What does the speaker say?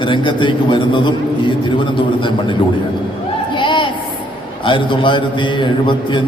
രംഗത്തേക്ക് വരുന്നതും ഈ തിരുവനന്തപുരത്തെ മണ്ണിലൂടെയാണ്. 1975.